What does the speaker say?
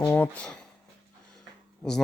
От.